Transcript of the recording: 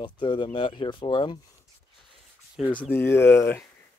I'll throw them out here for them. Here's the